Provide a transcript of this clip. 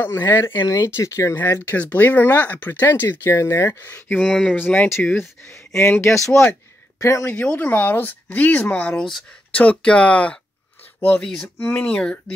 In the head and an 8-tooth gear in the head, because believe it or not, I put a 10-tooth gear in there, even when there was a 9-tooth. And guess what? Apparently the older models, these models, took, well, these mini or